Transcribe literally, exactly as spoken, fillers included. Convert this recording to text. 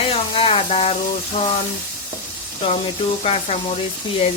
আদা, রসুন, টমেটো, কাঁচামরিচ, পেঁয়াজ।